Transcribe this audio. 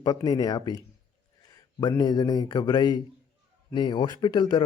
પત્નીને આપી. બંને જણે ગભરાઈને હોસ્પિટલ તરફ.